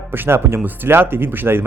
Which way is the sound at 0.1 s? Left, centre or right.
Right.